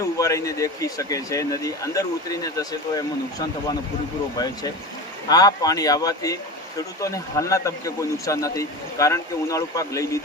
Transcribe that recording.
ઊભા રહીને દેખી શકે છે. નદી અંદર ઉતરીને જશે તો એમાં નુકસાન થવાનો પૂરેપૂરો ભય છે. આ પાણી આવવાથી ખેડૂતોને હાલના તબક્કે કોઈ નુકસાન નથી, કારણ કે ઉનાળુ પાક લઈ લીધો.